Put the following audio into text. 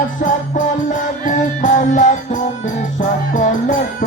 সকলের মাওলা তুমি সকলের।